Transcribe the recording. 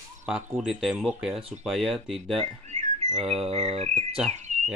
paku di tembok ya, supaya tidak pecah ya.